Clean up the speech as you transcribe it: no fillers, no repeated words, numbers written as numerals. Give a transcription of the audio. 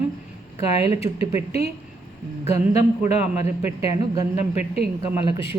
కాయల చుట్టు పెట్టి గంధం కూడా మరి పెట్టాను. గంధం పెట్టి ఇంకా మళ్ళీ.